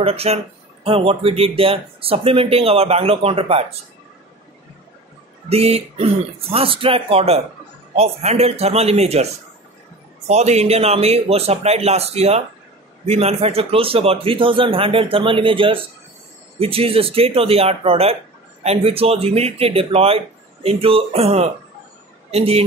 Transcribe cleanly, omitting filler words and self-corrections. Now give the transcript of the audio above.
Production, what we did there, supplementing our Bangalore counterparts. The fast track order of handheld thermal imagers for the Indian Army was supplied last year. We manufactured close to about 3,000 handheld thermal imagers, which is a state-of-the-art product and which was immediately deployed in the